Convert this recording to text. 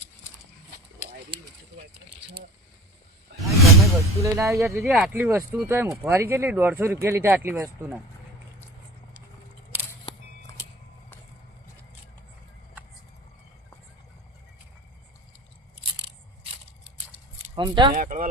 તમે વસ્તુ લઈને આવી યાર, જોજે આટલી વસ્તુ તો એમ મોંઘવારી કેટલી, 150 રૂપિયા લીધા આટલી વસ્તુના. સમજા.